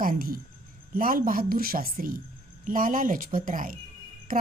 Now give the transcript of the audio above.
Gandhi, Lal Bahadur Shastri, Lala Lajpat Rai.